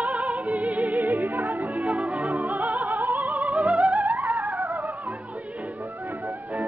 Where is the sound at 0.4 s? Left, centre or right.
Right.